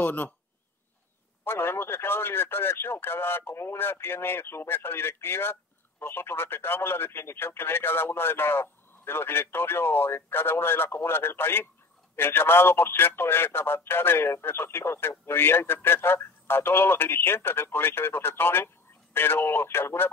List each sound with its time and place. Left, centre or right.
0.0 s speech: left
1.4 s speech: left